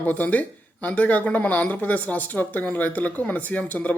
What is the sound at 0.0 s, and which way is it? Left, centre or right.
Speech, left.